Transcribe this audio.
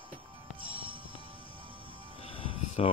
So